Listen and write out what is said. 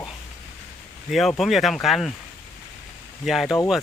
เดี๋ยวผมจะทำการ ย้ายต่อวัว